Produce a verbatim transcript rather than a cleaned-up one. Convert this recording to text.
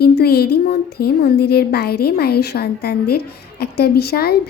কিন্তু এরই মধ্যে মন্দিরের বাইরে মায়ের সন্তানদের একটা বিশাল।